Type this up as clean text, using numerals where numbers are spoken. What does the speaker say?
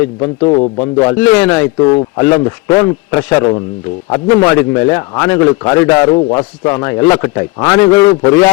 ಬಂತು. ಬಂದು ಅಲ್ಲಿ ಏನಾಯ್ತು, ಅಲ್ಲೊಂದು ಸ್ಟೋನ್ ಕ್ರಷರ್ ಒಂದು ಅದನ್ನ ಮಾಡಿದ ಮೇಲೆ ಆನೆಗಳು ಕಾರಿಡಾರು, ವಾಸಸ್ಥಾನ ಎಲ್ಲ ಕಟ್ಟಾಯ್ತು. ಆನೆಗಳು.